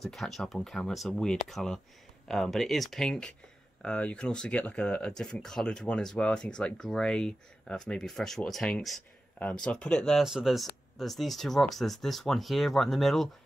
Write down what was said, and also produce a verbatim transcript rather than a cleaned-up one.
To catch up on camera. It's a weird colour, um, but it is pink. Uh, you can also get like a, a different coloured one as well. I think it's like grey uh, for maybe freshwater tanks. Um, so I've put it there. So there's there's these two rocks. There's this one here right in the middle.